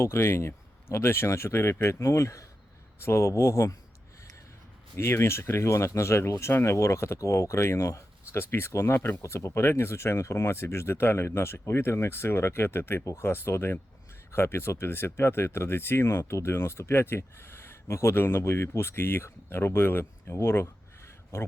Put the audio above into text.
Україні! Одещина 4-5-0. Слава Богу. Є в інших регіонах, на жаль, влучання. Ворог атакував Україну з Каспійського напрямку. Це попередня, звичайно, інформація, більш детальна від наших повітряних сил. Ракети типу Х-101, Х-555, традиційно, Ту-95. Виходили на бойові пуски, їх робили ворог.